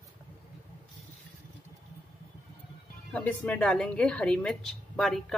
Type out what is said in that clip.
अब इसमें डालेंगे हरी मिर्च बारीक।